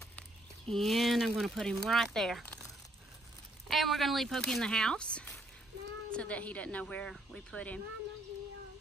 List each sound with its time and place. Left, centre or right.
0.7 s speech: centre
3.6 s speech: centre; by 7.8 s left